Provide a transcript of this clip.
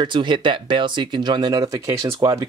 To hit that bell so you can join the notification squad.